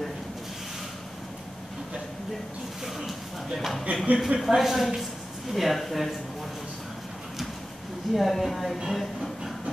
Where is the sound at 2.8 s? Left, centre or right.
Centre.